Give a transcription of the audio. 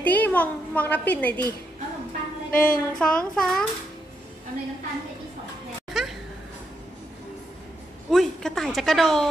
ตี้มองน้าปิ่นหน่อยดิ เอาขนมปังอะไร หนึ่งสองสาม เอาเนยน้ำตาลให้ที่สองแผ่น อุ้ยกระต่ายจะกระโด